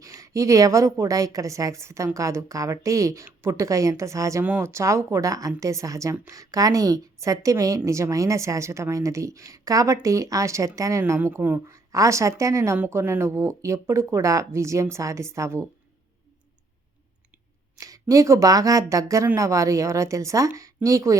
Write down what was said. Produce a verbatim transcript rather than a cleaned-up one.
ఇది ఎవరు కూడా ఇక్కడ శాశ్వతం కాదు. కాబట్టి పుట్టుక ఎంత సహజమో చావు కూడా అంతే సహజం. కానీ సత్యమే నిజమైన శాశ్వతమైనది. కాబట్టి ఆ సత్యాన్ని నమ్ముకు ఆ సత్యాన్ని నమ్ముకున్న నువ్వు ఎప్పుడు కూడా విజయం సాధిస్తావు. నీకు బాగా దగ్గరున్న వారు ఎవరో తెలుసా? నీకు.